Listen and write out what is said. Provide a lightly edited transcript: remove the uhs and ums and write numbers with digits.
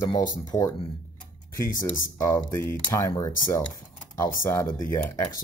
The most important pieces of the timer itself outside of the